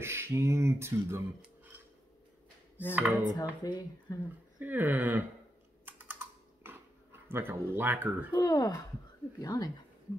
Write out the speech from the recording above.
Sheen to them. Yeah, that's healthy. Yeah. Like a lacquer. Oh, I keep yawning.